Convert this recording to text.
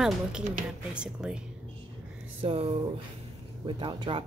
Am I looking at, basically? So, without dropping.